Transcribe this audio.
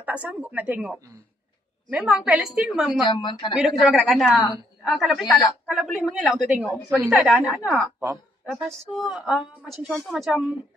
Tak sanggup nak tengok. Memang Palestin Kejaman kanak-kanak. Video kejaman kanak-kanak. Kalau boleh tak nak, kalau boleh mengelak untuk tengok. Sebab kita ada anak-anak. Faham. Lepas tu macam contoh macam